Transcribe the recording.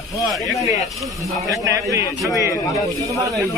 21, 1 21, 26.